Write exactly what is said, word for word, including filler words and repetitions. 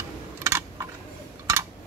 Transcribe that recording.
(no speech)